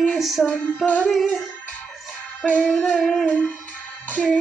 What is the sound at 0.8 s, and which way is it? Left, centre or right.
Music, left.